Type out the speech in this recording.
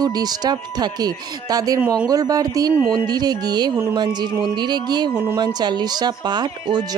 Disturb থাকে, তাদের মঙ্গলবার দিন মন্দিরে গিয়ে, হনুমানজির মন্দিরে গিয়ে হনুমান চালিসা পাঠ ও।